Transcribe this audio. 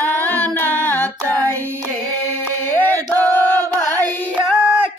ना चाहिए। दो भाइया।